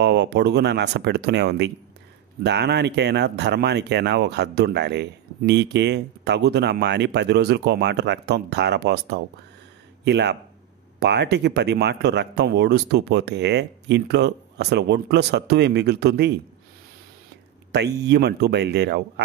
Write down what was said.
పొడుగున నస పెడుతూనే ఉంది. దానానికైనా ధర్మానికైనా ఒక హద్దుండాలి. నీకే తగుదునమ్మా అని 10 రోజులకో మాట రక్తం ధారపోస్తావు. ఇలా పాటికి 10 మాటలు రక్తం ఓడుస్తూ పోతే ఇంట్లో అసలు ఒంట్లో సత్తువే మిగులుతుంది. తయ్యమంటూ బయలుదేరావు.